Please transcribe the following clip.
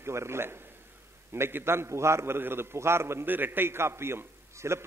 வரல. இன்னைக்கு தான் புகார் வருகிறது. புகார் வந்து இரட்டை காப்பியம்.